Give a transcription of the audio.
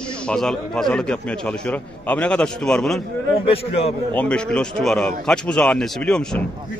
Pazarlık yapmaya çalışıyor. Abi ne kadar sütü var bunun? 15 kilo abi. 15 kilo sütü var abi. Kaç buzağı annesi biliyor musun?